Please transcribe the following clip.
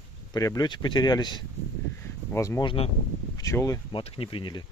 При облете потерялись. Возможно, пчелы маток не приняли.